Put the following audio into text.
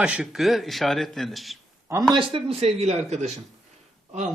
Şıkkı işaretlenir. Anlaştık mı sevgili arkadaşım?